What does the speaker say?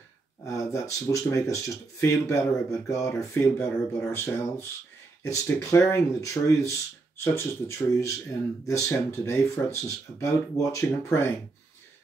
that's supposed to make us just feel better about God or feel better about ourselves. It's declaring the truths, such as the truths in this hymn today, for instance, about watching and praying.